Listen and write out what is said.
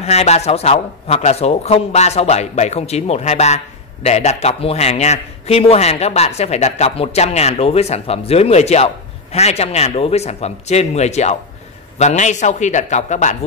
2366 hoặc là số 0367 709 123 để đặt cọc mua hàng nha. Khi mua hàng các bạn sẽ phải đặt cọc 100.000 đối với sản phẩm dưới 10 triệu, 200.000 đối với sản phẩm trên 10 triệu. Và ngay sau khi đặt cọc các bạn vui.